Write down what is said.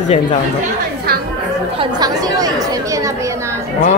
现场的。很长，很长是因为你前面那边啊。